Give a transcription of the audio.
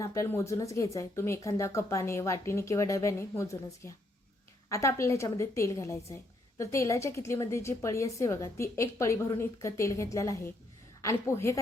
आपल्याला मोजूनच घ्यायचं आहे. तुम्ही एखाद्या कपाने, वाटीने किंवा डब्याने मोजूनच घ्या. आता आपल्याला ह्याच्यामध्ये तेल घालायचं आहे. तर तेलाच्या किटलीमध्ये जी पळी असते बघा, ती एक पळी भरून इतकं तेल घेतलेलं आहे. आणि पोहे काय